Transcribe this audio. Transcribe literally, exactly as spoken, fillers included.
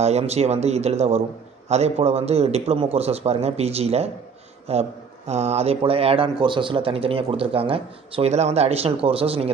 MCA வந்து இதில் தான் வரும். அதே போல் வந்து டிப்ளமோ கோர்சஸ் பாருங்கள் பிஜியில். அதே போல் ஆட் ஆன் கோர்சஸில் தனித்தனியாக கொடுத்துருக்காங்க. ஸோ இதெல்லாம் வந்து அடிஷ்னல் கோர்சஸ் நீங்கள்.